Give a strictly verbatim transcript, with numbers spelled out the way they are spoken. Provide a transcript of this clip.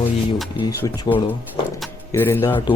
ಈ ಈ switch board ಇದರಿಂದ ಟೂ.